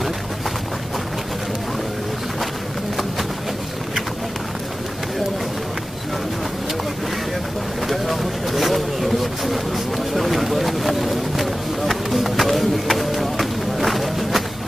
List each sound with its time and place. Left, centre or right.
7.9 s vehicle: centre
10.1 s a sound: centre
12.8 s run: centre